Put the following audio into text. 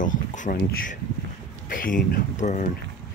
Crunch, pain, burn.